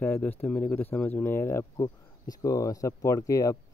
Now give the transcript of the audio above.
रहा है दोस्तों, मेरे को तो समझ में नहीं आ रहा है। आपको इसको सब पढ़ के आप।